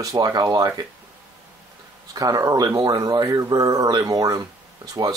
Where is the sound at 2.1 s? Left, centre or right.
Right.